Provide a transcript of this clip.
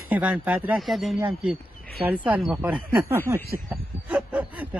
پیوند پترک کردیم هم که 40 سال مخوره نمیشه.